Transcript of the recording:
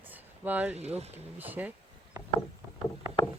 Var yok gibi bir şey.